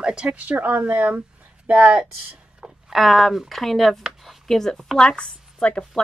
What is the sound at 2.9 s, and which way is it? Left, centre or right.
A woman's voice, centre.